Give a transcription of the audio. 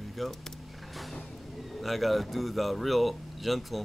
There you go. Now I gotta do the real gentle.